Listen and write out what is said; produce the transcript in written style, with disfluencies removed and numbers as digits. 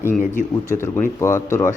ইংরেজি, উচ্চতর গণিত, পদার্থ, রসায়ন।